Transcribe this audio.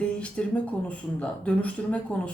Değiştirme konusunda, dönüştürme konusunda.